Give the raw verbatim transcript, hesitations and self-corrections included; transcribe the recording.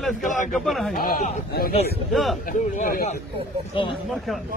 Iskala aan gabanahay. Marka.